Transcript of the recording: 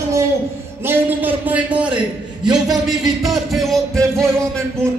La un număr mai mare. Eu v-am invitat pe voi, oameni buni.